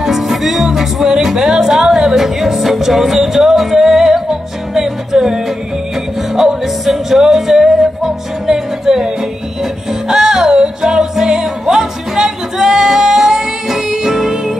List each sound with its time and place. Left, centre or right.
0.0 s music: centre
10.0 s music: centre